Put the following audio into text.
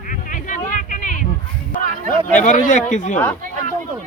এবারে যে 1 কেজি হবে।